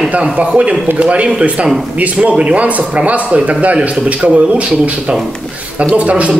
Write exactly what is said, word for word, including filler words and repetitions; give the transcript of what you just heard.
Там походим, поговорим, то есть там есть много нюансов про масло и так далее, что бочковое лучше, лучше там одно, второе, что.